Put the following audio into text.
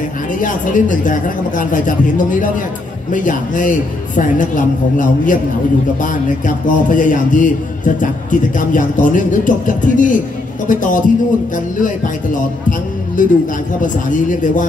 หาได้ยากสักนิดหนึ่งแต่คณะกรรมการฝ่ายจัดเห็นตรงนี้แล้วเนี่ยไม่อยากให้แฟนนักรำของเราเงียบเหงาอยู่กับบ้านนะครับก็พยายามที่จะจัดกิจกรรมอย่างต่อเนื่องเดี๋ยวจบจากที่นี่ก็ไปต่อที่นู่นกันเรื่อยไปตลอดทั้งฤดูกาลเข้าพรรษานี้เรียกได้ว่า